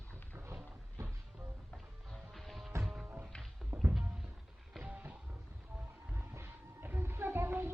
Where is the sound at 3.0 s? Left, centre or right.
Right.